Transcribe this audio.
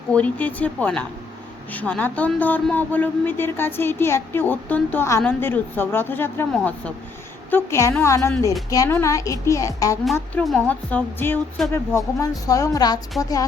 করিতেছে প্রণাম। সনাতন ধর্ম অবলম্বীদের কাছে এটি একটি অত্যন্ত আনন্দের উৎসব, রথযাত্রা মহোৎসব। তো কেন আনন্দের? কেননা এটি একমাত্র মহোৎসব যে উৎসবে ভগবান স্বয়ং রাজপথে।